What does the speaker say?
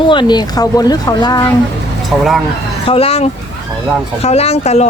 งวดนี้เขาบนหรือเขาล่าง เขาล่าง เขาล่าง เขาล่างเขา เขาล่างตลอด